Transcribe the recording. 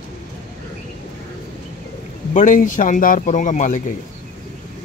बड़े ही शानदार परों का मालिक है ये।